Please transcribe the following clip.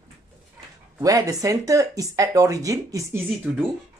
Where the center is at origin is easy to do.